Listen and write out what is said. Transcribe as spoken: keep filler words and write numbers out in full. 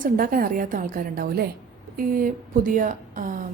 ഉണ്ടാക്കാൻ അറിയാത്ത ആൾക്കാരുണ്ടാവും അല്ലേ? ഈ പുതിയ.